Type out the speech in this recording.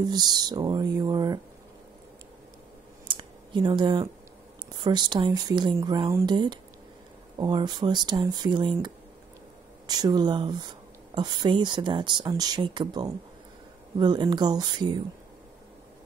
Or your, you know, the first time feeling grounded, or first time feeling true love, a faith that's unshakable will engulf you.